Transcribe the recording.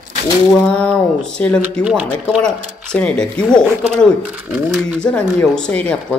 Wow, xe lân cứu hỏa đấy các bạn ạ. Xe này để cứu hộ đấy các bạn ơi. Ui, rất là nhiều xe đẹp và.